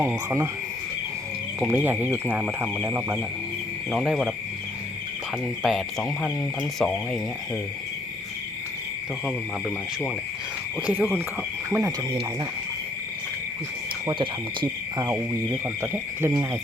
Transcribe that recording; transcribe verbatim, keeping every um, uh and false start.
ของเขาเนาะ ผมเลยอยากจะหยุดงานมาทำวันนี้รอบนั้นอ่ะ น้องได้วันละ พันแปดสองพันพันสองอะไรอย่างเงี้ยเออ ก็เข้ามาเป็นบางช่วงแหละโอเคทุกคนก็ไม่น่าจะมีอะไรละ ว่าจะทำคลิป อาร์ โอ วี ไว้ก่อนตอนนี้เล่นง่าย